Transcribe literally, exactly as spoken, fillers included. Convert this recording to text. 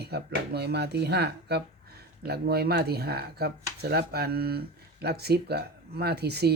ครับหลักหน่วยมาที่ห้าครับ หลักหน่วยมาที่ห้าครับสลับอันหลักสิบก็มาที่สี่